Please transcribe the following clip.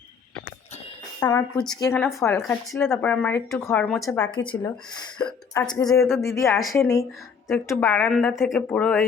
আমার পুচকি এখানে ফল খাচ্ছিলো। তারপর আমার একটু ঘর মোছা বাকি ছিল। আজকে যেহেতু দিদি আসেনি, তো একটু বারান্দা থেকে পুরো এই।